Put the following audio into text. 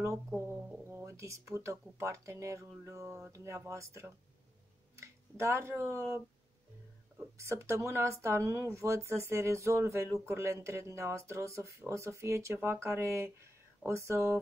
Loc o dispută cu partenerul dumneavoastră. Dar săptămâna asta nu văd să se rezolve lucrurile între dumneavoastră. O să fie ceva care o să